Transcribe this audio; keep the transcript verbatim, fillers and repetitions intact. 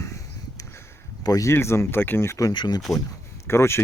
По гільзам так і ніхто нічого не поняв. Короче,